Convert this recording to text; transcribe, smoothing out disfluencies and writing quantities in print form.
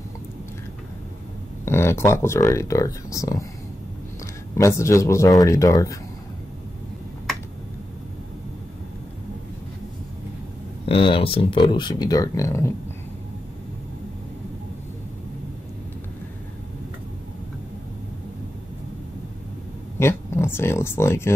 Clock was already dark, so messages was already dark. I assume photos should be dark now, right? Yeah, let's see, it looks like